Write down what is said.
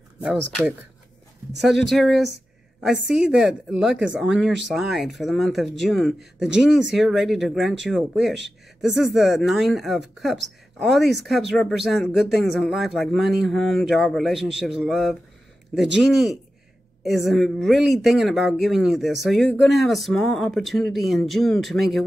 That was quick. Sagittarius, I see that luck is on your side for the month of June. The genie's here ready to grant you a wish. This is the Nine of Cups. All these cups represent good things in life like money, home, job, relationships, love. The genie is really thinking about giving you this. So you're going to have a small opportunity in June to make your